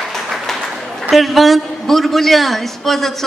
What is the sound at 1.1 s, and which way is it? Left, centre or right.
A man's voice, centre.